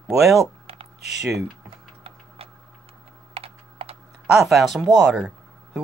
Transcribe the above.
Well, shoot. I found some water. Who